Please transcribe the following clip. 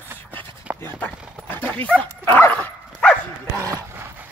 Ataque, ataque, Lisa.